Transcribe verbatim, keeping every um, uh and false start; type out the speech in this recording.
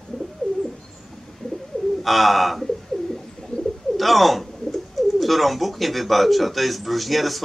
A tą, którą Bóg nie wybacza, to jest bluźnierstwo.